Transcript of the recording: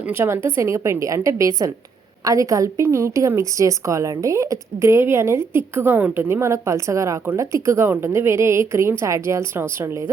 కొంచెం అంత శనగపిండి అంటే బేసన్ అది కలిపి నీట్గా మిక్స్ చేసుకోవాలండి. గ్రేవీ అనేది థిక్గా ఉంటుంది, మనకు పల్చగా రాకుండా థిక్గా ఉంటుంది. వేరే ఏ క్రీమ్స్ యాడ్ చేయాల్సిన అవసరం లేదు.